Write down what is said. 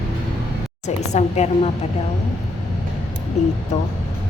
So, isang perma pa daw dito.